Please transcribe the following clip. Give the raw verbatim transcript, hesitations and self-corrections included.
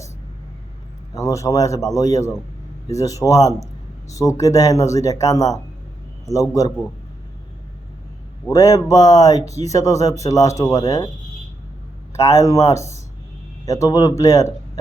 এখনো সময় আছে, ভালো হইয়া যাও। এই যে সোহান চোখে দেখে না, যেটা কানা লৌগারপো। ওরে ভাই, কি চেতা চাচ্ছে লাস্ট ওভারে। কাইল মার্স এত বড় প্লেয়ার।